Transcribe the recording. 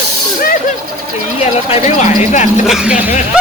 ไอ้เหี้ยรถไฟไม่ไหวสัตว์